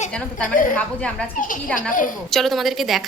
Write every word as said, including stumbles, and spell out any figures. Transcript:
জানো তো, তার মানে ভাবো যে আমরা আজকে কি রান্না করবো। চলো তোমাদেরকে দেখা।